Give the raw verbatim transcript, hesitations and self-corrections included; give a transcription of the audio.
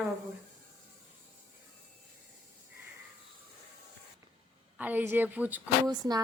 বাবুর। আর এই যে পুচকু স্নান।